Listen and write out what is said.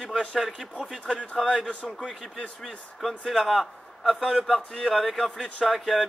Breschel qui profiterait du travail de son coéquipier suisse, Cancellara, afin de partir avec un Flecha qui a